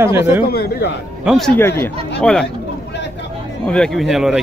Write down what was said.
Venda, viu? Também, obrigado. Vamos seguir aqui. Olha. Vamos ver aqui os Nelore.